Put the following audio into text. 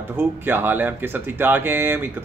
तो क्या हाल है आपके? सब ठीक ठाक हैं? उम्मीद।